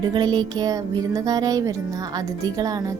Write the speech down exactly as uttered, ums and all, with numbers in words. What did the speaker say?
വീടുകളിലേക്ക് വിരുന്നുകാരായി വരുന്ന അതിഥികളാണ്.